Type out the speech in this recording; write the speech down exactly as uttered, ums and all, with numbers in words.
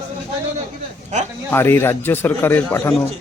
আর এই রাজ্য সরকারের পাঠানো।